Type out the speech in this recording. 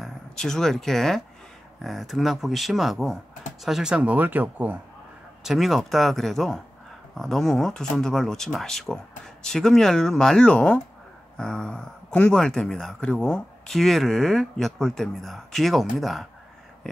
지수가 이렇게 등락폭이 심하고 사실상 먹을 게 없고 재미가 없다 그래도 너무 두 손 두 발 놓지 마시고 지금야말로 공부할 때입니다. 그리고 기회를 엿볼 때입니다. 기회가 옵니다.